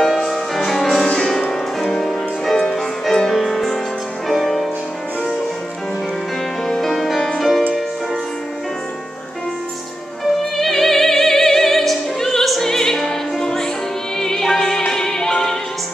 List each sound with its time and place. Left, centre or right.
0.0 s music: centre
3.3 s music: centre
6.8 s music: centre
10.6 s opera: centre
12.6 s music: centre